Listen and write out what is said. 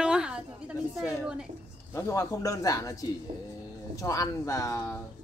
Thiếu vitamin C luôn đấy. Nói chung là không đơn giản là chỉ cho ăn và.